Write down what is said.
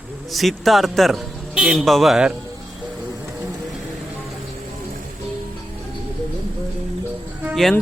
சித்தார்த்தர் என்பவர் எந்த